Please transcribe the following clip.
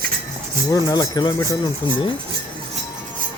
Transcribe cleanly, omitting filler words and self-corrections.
3.5 కిలోమీటర్లు ఉంటుంది.